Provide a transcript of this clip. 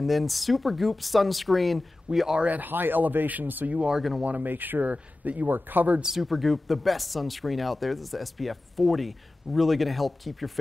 And then Supergoop sunscreen. We are at high elevation, so you are going to want to make sure that you are covered. Supergoop, the best sunscreen out there. This is SPF 40, really going to help keep your